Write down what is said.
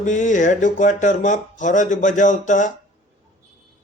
હેડક્વાર્ટરમાં ફરજ બજાવતા.